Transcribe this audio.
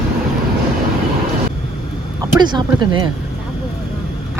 அப்படி சாப்பிடுக்கண்ணே.